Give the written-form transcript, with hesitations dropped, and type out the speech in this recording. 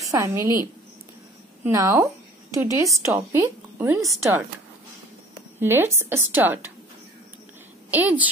Family. Now today's topic will start. Let's start. A.